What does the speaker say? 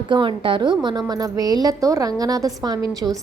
అంటారు. మనం మన వేళ్లతో రంగనాథ స్వామిని చూస్తే.